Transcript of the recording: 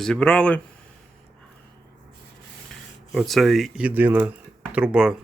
Зібрали. Оце єдина труба.